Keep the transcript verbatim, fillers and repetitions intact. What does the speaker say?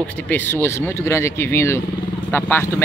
De pessoas muito grande aqui vindo da parte do